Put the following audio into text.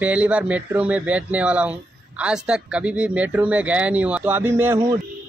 पहली बार मेट्रो में बैठने वाला हूँ। आज तक कभी भी मेट्रो में गया नहीं हुआ। तो अभी मैं हूँ।